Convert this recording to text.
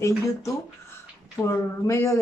En YouTube por medio de